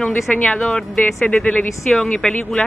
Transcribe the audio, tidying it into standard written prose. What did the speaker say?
Un diseñador de set de televisión y películas.